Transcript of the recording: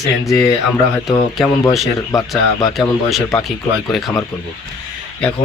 যে আমরা হয়তো কেমন বয়সের বাচ্চা বা কেমন বয়সের পাখি ক্রয় করে খামার করব। এখন।